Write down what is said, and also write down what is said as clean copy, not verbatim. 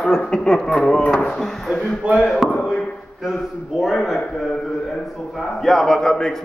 If you play it, like, because it's boring, like, it ends so fast. Yeah, but that makes